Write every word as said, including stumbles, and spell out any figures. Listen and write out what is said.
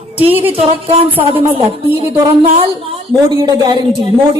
T V തുറക്കാൻ സാധ്യമല്ല. T V തുറന്നാൽ മോഡിയുടെ ഗ്യാരണ്ടി, മോഡി.